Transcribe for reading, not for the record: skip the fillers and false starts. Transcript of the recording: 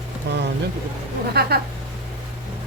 Yan.